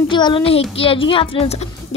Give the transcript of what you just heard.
वालों ने हैक किया। जी हाँ फ्रेंड्स।